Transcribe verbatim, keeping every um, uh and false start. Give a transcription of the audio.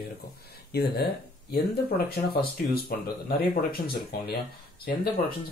இருக்கும். இதில் எந்த ப்ரொடக்ஷனை ஃபர்ஸ்ட் யூஸ் பண்ணுறது? நிறைய ப்ரொடக்ஷன்ஸ் இருக்கும் இல்லையா? ஸோ எந்த ப்ரொடக்ஷன்ஸ்?